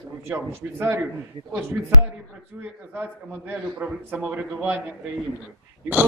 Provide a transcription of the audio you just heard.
Вивчав Швейцарію. От в Швейцарії працює козацька модель самоврядування країною. І